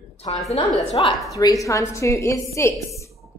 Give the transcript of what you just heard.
Times the number, that's right. 3 times 2 is 6.